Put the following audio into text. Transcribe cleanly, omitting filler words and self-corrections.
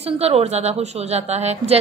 सुनकर और ज्यादा खुश हो जाता है।